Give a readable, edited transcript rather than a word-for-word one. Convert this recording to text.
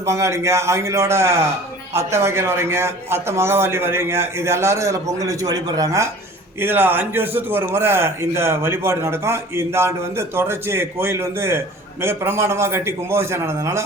பங்காளிங்க, அவங்களோட அத்தை வகையில் வரீங்க, அத்தை மகவாளி வரீங்க, இது எல்லோரும் இதில் பொங்கல் வச்சு வழிபடுறாங்க. இதில் 5 வருஷத்துக்கு ஒரு முறை இந்த வழிபாடு நடக்கும். இந்த ஆண்டு வந்து தொடர்ச்சி கோயில் வந்து மிக பிரமாண்டமாக கட்டி கும்பாபிஷேகம் நடந்ததுனால.